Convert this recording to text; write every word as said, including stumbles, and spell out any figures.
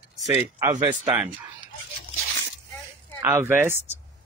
Say harvest time. Harvest.